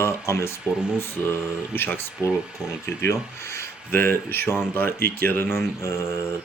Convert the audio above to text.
Amedspor'umuz Uşakspor'u konuk ediyor. Ve şu anda ilk yarının